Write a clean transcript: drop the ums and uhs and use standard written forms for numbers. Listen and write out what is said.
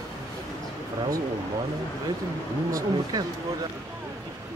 Vrouwen of mannen? Weet ik niet. Dat is onbekend.